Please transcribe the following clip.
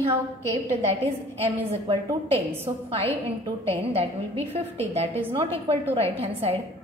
Have kept, that is m is equal to 10. So 5 into 10, that will be 50. That is not equal to right hand side.